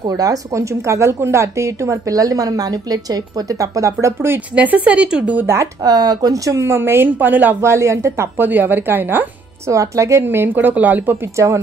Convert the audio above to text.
కూడా. సో కొంచెం కదలకుండా అటు ఇటు మన పిల్లల్ని మనం మ్యానిపులేట్ చేయకపోతే తప్పదు. అప్పుడప్పుడు it's necessary to do that. కొంచెం మెయిన్ పనులు అవ్వాలి అంటే తప్పదు ఎవరికైనా. సో అట్లాగే మేము కూడా ఒక లాలీపాప్ ఇచ్చాము.